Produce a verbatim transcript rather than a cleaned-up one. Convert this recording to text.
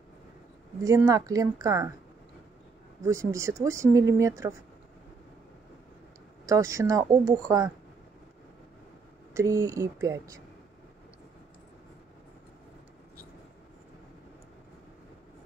Длина клинка восемьдесят восемь миллиметров. Толщина обуха три и пять.